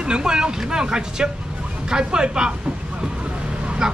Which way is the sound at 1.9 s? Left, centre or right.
Right.